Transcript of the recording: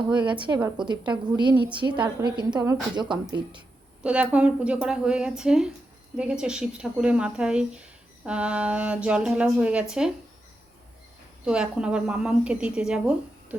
হয়ে গেছে, এবার প্রদীপটা ঘুরিয়ে নিচ্ছি, তারপরে কিন্তু আমার পুজো কমপ্লিট। তো দেখো আমার পুজো করা হয়ে গেছে, দেখেছো শিব ঠাকুরের মাথায় জল ঢালা হয়ে গেছে। তো এখন আবার মামামকে দিতে যাব। তো।